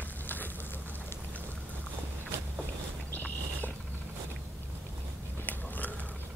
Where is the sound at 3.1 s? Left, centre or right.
Left.